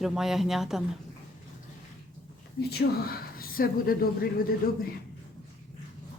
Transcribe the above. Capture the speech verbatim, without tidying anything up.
Трьома ягнятами. Нічого, все буде добре, люди добрі.